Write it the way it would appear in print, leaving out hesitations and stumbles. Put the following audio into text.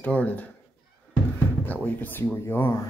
Started. That way you can see where you are.